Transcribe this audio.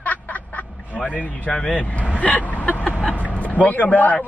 Why didn't you chime in? Welcome back.